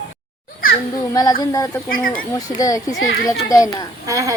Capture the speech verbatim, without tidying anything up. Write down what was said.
বন্ধু, মেলা দিন ধরে তো কোনো মসজিদে খিচুড়ি জিলাপি দেয় না। হ্যাঁ হ্যাঁ।